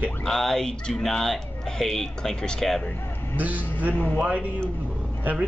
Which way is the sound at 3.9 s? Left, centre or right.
Left.